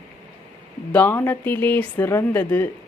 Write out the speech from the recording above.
தானத்திலே சிறந்தது.